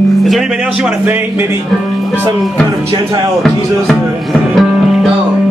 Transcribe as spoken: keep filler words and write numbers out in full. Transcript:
Is there anybody else you want to thank? Maybe some kind of Gentile Jesus? Or... No.